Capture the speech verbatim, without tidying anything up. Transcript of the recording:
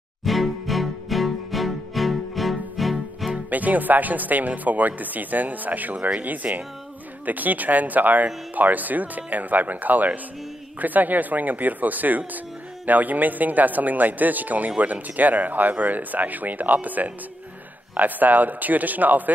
Making a fashion statement for work this season is actually very easy. The key trends are power suit and vibrant colors. Krista here is wearing a beautiful suit. Now you may think that something like this, you can only wear them together. However, it's actually the opposite. I've styled two additional outfits.